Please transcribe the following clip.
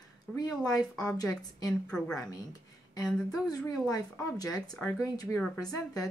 Real-life objects in programming. And those real-life objects are going to be represented.